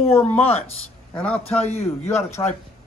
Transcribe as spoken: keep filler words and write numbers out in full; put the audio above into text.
Four months. And I'll tell you, you ought to try.